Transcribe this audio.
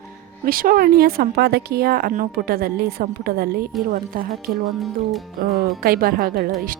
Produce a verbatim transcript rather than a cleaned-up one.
ವಿಶ್ವವಾಣಿಯ ಸಂಪಾದಕೀಯ ಅನ್ನೋ ಪುಟದಲ್ಲಿ, ಸಂಪುಟದಲ್ಲಿ ಇರುವಂತಹ ಕೆಲವೊಂದು ಕೈಬರಹಗಳು ಇಷ್ಟ.